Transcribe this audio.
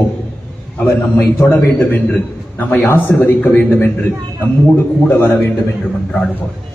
அவர் நம்மை தொட வேண்டும் என்று, நம்மை ஆசிர்வதிக்க வேண்டும் என்று, நம்மோடு கூட வர வேண்டும் என்று மன்றாடுவோம்.